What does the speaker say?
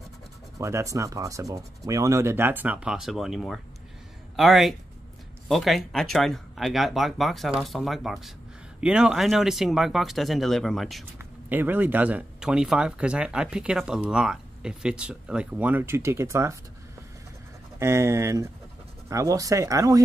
Well, that's not possible. We all know that that's not possible anymore. All right. Okay, I tried. I got black box. I lost on black box. You know, I'm noticing black box doesn't deliver much. It really doesn't. 25, because I pick it up a lot if it's like one or two tickets left. And I will say, I don't